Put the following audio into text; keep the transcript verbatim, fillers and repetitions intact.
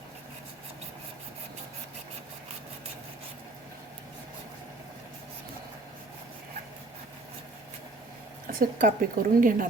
असं कापे करून घेणार.